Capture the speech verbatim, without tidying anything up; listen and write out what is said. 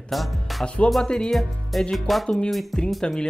Tá? A sua bateria é de quatro mil e trinta